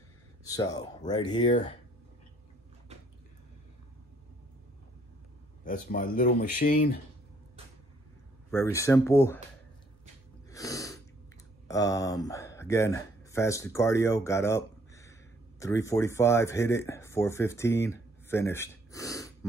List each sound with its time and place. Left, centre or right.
0.4 s speech: centre
5.6 s speech: left
8.5 s speech: centre
10.5 s sneeze: centre
11.6 s speech: centre